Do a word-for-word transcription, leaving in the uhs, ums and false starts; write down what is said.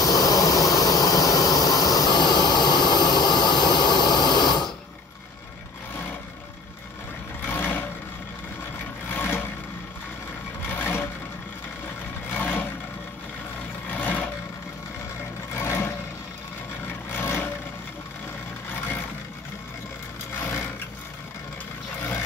(no speech)